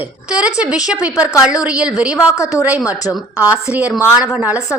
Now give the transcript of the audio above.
Trichy bishop Heber கல்லூரியில் விரிவாக்கத்துறை மற்றும் ஆசிரியர் மாணவ நல